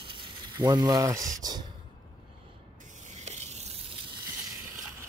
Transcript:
One last.